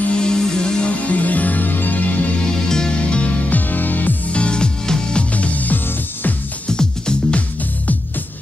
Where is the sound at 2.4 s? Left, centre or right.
Centre; by 4.2 s left.